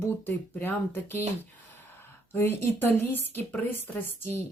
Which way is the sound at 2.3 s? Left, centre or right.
Left.